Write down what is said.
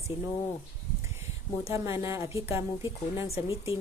Yasassino, modamānā abhikkāmuṃ bhikkhūnaṃ samitiṃ